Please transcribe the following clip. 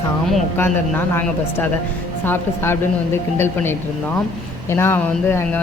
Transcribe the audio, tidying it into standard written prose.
சாம உட்காந்துருந்தான். நாங்கள் ஃபஸ்ட்டு அதை சாப்பிட்டு சாப்பிடுன்னு வந்து கிண்டல் பண்ணிகிட்டு இருந்தோம். ஏன்னா அவன் வந்து அங்கே.